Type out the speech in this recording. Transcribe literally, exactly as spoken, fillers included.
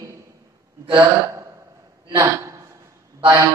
G N.